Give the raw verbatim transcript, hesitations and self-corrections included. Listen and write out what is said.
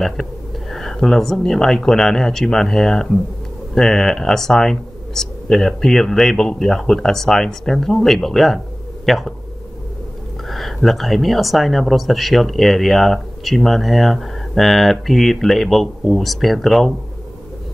کرد. لە زمنی ئەم icon انەیە چیمان هەیە؟ Assign peer label یاخود assign spectral label، یان یاخود لە قایمی assign ە بڕۆ سەر shell area، چیمان هەیە؟ Peer label و spectral.